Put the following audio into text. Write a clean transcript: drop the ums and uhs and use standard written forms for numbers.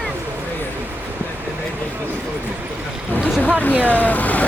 Дуже гарні.